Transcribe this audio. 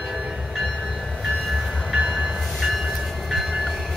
(no speech)